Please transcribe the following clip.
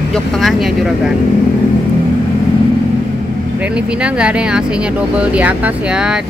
Jok tengahnya juragan. Grand Livina nggak ada yang AC-nya double di atas ya.